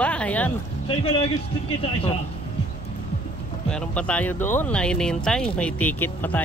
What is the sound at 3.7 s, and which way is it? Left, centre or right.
Speech, centre.